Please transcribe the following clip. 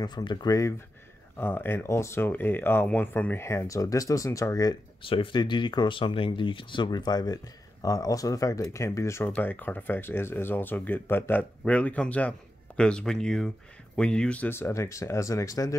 From the grave, and also a one from your hand. So this doesn't target. So if they DD Crow something, you can still revive it. Also, the fact that it can't be destroyed by card effects is also good, but that rarely comes out because when you use this as an extender.